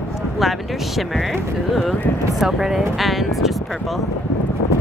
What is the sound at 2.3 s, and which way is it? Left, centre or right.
Speech, centre.